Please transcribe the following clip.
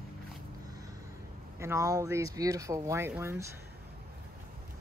And all these beautiful white ones.